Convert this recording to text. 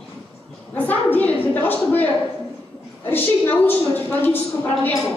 На самом деле, для того, чтобы решить научную технологическую проблему,